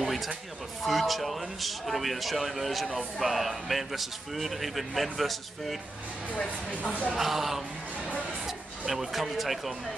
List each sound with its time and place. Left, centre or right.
0.0 s a sound: centre
0.8 s speech: centre
6.7 s speech: left
7.2 s speech: centre